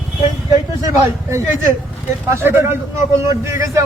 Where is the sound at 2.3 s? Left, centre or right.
Right.